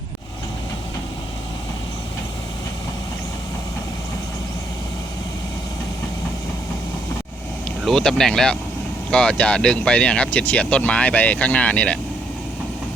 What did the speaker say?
รู้ตำแหน่งแล้ว ก็จะดึงไปเนี่ยครับเฉียดๆต้นไม้ไปข้างหน้านี่แหละ